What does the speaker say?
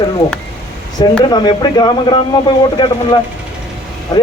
செல்வோம். சென்று நாம் எப்படி கிராம கிராமமாக போய் ஓட்டு கேட்டோம்ல, அதே.